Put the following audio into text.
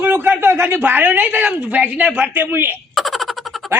કરતો કદી ભાર્યો નહીં તો આમ ભેંસને ભરતે મુએ.